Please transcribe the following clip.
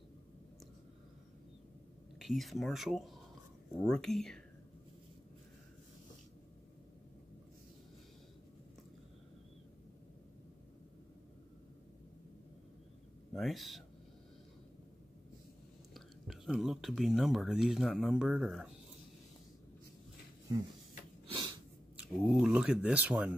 Keith Marshall, rookie. Nice. Doesn't look to be numbered. Are these not numbered or? Ooh, look at this one.